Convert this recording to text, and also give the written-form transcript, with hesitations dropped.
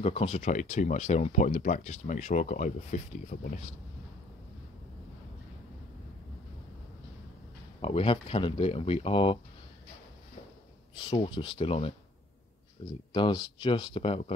I concentrated too much there on potting the black just to make sure I got over 50, if I'm honest. But we have cannoned it and we are sort of still on it, as it does just about go